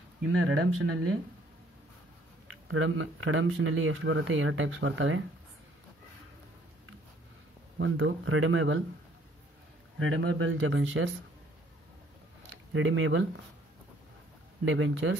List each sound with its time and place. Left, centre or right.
0.3 s speech: right
2.4 s speech: right
7.8 s speech: right
9.9 s speech: right
12.7 s speech: right
14.6 s speech: right